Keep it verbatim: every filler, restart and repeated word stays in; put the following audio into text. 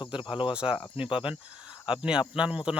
ভালোবাসা আপনি পাবেন। আপনি আপনার মতন।